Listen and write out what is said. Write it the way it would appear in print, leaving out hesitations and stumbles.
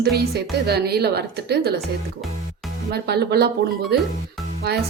முந்திரியும் சேர்த்து இதை நெய்யில் வறுத்துட்டு இதில் சேர்த்துக்குவோம். இந்த மாதிரி பல்லு பல்லாக போடும்போது பாயாசம்.